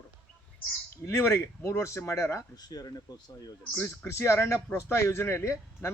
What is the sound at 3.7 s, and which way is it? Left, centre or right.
Speech, left.